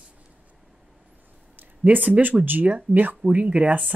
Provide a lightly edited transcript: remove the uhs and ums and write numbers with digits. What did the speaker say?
Nesse mesmo dia, Mercúrio ingressa